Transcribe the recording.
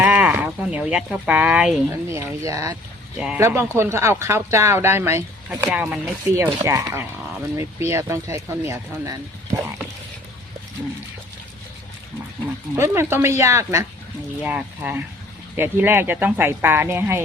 เอาข้าวเหนียวยัดเข้าไป ข้าวเหนียวยัด จ้า แล้วบางคนเขาเอาข้าวเจ้าได้ไหม ข้าวเจ้ามันไม่เปรี้ยวจ้ะ อ๋อ มันไม่เปรี้ยวต้องใช้ข้าวเหนียวเท่านั้น ใช่หมักหมักหมัก เฮ้ยมันก็ไม่ยากนะ ไม่ยากค่ะ แต่ที่แรกจะต้องใส่ปลาเนี่ยให้